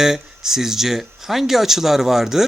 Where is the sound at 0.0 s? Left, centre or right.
Centre.